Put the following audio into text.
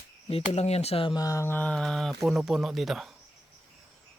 Dito lang yan sa mga puno-puno dito.